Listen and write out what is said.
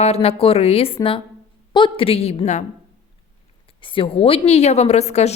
Гарна, корисна, потрібна. Сьогодні я вам розкажу.